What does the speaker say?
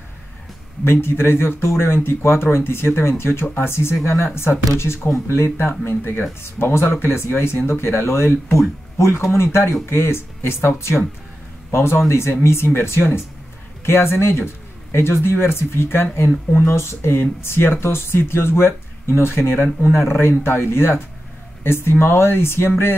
23 de octubre, 24, 27, 28. Así se gana satoshis completamente gratis. Vamos a lo que les iba diciendo, que era lo del pool. Pool comunitario, ¿qué es esta opción? Vamos a donde dice mis inversiones. ¿Qué hacen ellos? Ellos diversifican en ciertos sitios web y nos generan una rentabilidad. Estimado de diciembre.